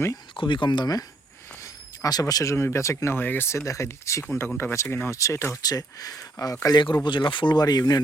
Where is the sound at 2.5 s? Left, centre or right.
Left.